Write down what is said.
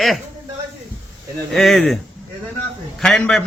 এই যে খায়েন ভাই।